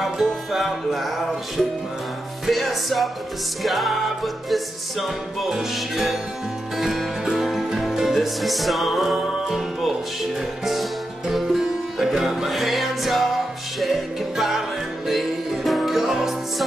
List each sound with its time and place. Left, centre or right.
0.0 s music: centre